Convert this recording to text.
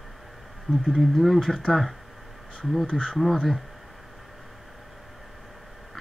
Не переведено ни черта. Слоты, шмоты.